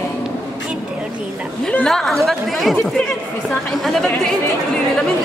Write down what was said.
انت قولي لا. لا أنا بدي انت بتعرفي صح؟ أنا بدي انت تقولي لي لمين.